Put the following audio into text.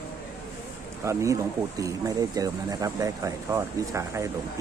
ตอนนี้หลวงปู่ตีไม่ได้เจิมแล้วนะครับ ได้ถ่ายทอดวิชาให้หลวง